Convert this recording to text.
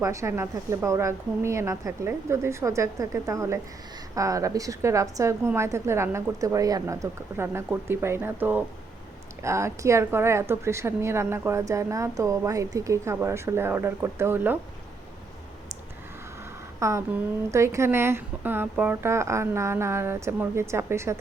বাসায় না থাকলে বা ওরা ঘুমিয়ে না থাকলে, যদি সজাগ থাকে তাহলে, আর বিশেষ করে রাফসা ঘুমায় থাকলে রান্না করতে পারি, আর নয়তো রান্না করতেই পারি না। তো কি আর করা, এত প্রেশার নিয়ে রান্না করা যায় না, তো বাহির থেকেই খাবার আসলে অর্ডার করতে হলো। তো এখানে পরোটা আর নান আর মুরগির চাপের সাথে।